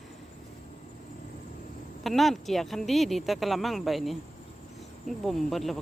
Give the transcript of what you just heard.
คันนอนเกียกคันดีดีแต่กะละมังใบนี้ มันบุ่มเบิดแล้ว